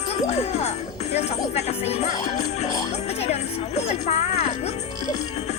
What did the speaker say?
ไดโนเสาร์คือแฟนตาซีมาก ไม่ใช่ไดโนเสาร์ลูกเป็นปลาปึ๊บ